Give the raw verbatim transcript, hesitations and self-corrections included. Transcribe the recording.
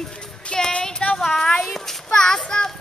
Quem tá vai, passa.